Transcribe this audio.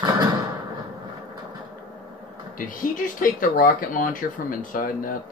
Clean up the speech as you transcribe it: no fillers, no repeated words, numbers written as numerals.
Did he just take the rocket launcher from inside that